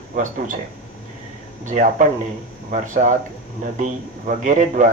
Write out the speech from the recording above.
વસ્તુ છે, જે આપણને વરસાદ, નદી વગેરે દ્વારા.